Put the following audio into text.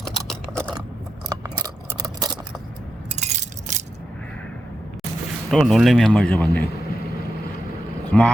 또 놀래미 한 마리 잡았네요.